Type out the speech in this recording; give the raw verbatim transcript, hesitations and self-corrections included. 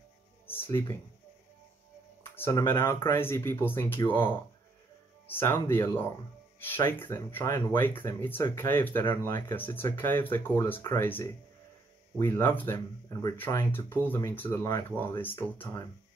Sleeping. So no matter how crazy people think you are, sound the alarm, shake them, try and wake them. It's okay if they don't like us. It's okay if they call us crazy. We love them and we're trying to pull them into the light while there's still time.